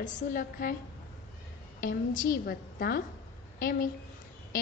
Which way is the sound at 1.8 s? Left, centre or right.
Left.